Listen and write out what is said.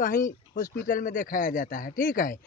कहीं हॉस्पिटल में दिखाया जाता है, ठीक है।